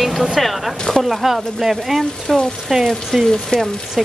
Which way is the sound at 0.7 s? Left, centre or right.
Centre.